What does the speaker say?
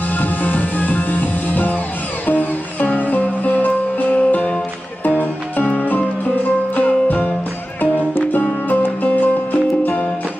(no speech)